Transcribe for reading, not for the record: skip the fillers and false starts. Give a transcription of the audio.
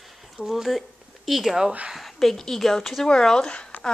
Ego, big ego to the world.